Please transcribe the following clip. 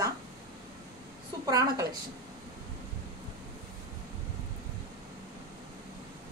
சூப்பரான கலெக்ஷன்.